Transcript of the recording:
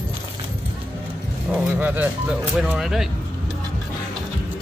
Oh, we've had a little win already.